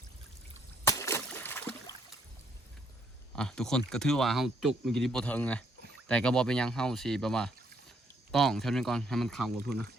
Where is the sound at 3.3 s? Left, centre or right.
Centre.